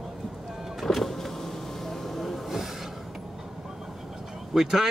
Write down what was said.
We time.